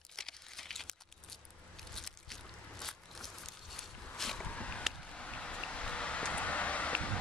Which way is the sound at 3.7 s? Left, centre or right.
Centre.